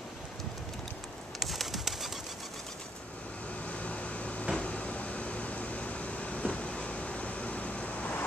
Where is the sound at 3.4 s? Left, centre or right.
Left.